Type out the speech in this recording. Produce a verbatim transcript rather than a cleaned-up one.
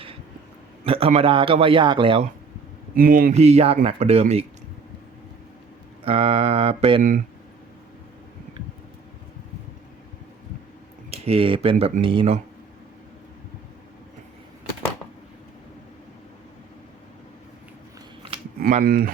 ธรรมดาก็ว่ายากแล้ว ม่วงพี่ยากหนักกว่าเดิมอีก อ่า เป็น โอเค เป็นแบบนี้เนาะ มัน